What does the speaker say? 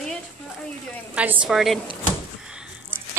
What are you doing? I just farted.